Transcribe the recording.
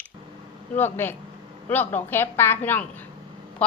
ลวกเด็กลวกดอกแคปลาพี่น้อง